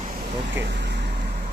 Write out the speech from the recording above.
Okay.